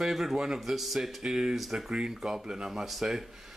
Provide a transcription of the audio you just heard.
Favorite one of this set is the Green Goblin, I must say.